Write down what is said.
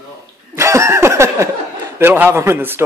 They don't have them in the store.